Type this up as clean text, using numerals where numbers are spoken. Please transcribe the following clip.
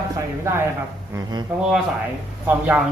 ใส่ไม่ได้นะครับ อือฮึ เพราะว่าสายความยาว